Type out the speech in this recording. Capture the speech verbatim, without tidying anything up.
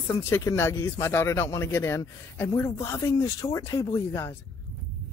Some chicken nuggies. My daughter don't want to get in. And we're loving the short table, you guys.